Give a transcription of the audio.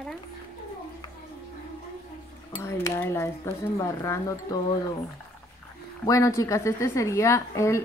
Ay, Laila, estás embarrando todo. Bueno, chicas, este sería el